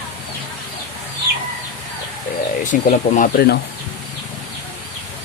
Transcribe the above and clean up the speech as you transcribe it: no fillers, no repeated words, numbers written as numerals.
Kaya ayusin ko lang po mga pre, no.